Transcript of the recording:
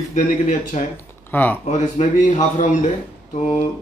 देने के लिए अच्छा है। हाँ। और इसमें भी हाफ राउंड है, तो।